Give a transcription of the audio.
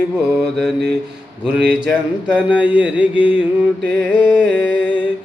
బోధని గురుని చెంతన ఎరిగియుంటే.